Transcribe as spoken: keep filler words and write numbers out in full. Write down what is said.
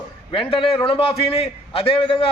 వెంటనే రుణమాఫీని, అదేవిధంగా.